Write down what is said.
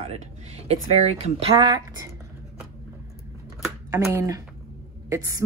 It's very compact. I mean, it's